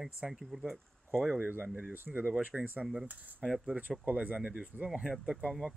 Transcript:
Sanki burada kolay oluyor zannediyorsunuz ya da başka insanların hayatları çok kolay zannediyorsunuz ama hayatta kalmak.